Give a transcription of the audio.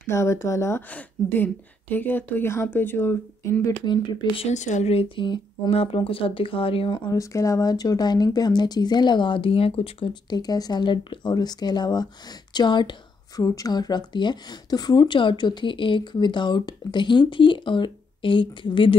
दावत वाला दिन, ठीक है। तो यहाँ पे जो in between preparations चल रही थी वो मैं आप लोगों के साथ दिखा रही हूँ। और उसके अलावा जो डाइनिंग पे हमने चीज़ें लगा दी हैं कुछ कुछ, ठीक है, सैलड और उसके अलावा चाट, फ्रूट चाट रख दी है। तो फ्रूट चाट जो थी एक विदाउट दही थी और एक विद।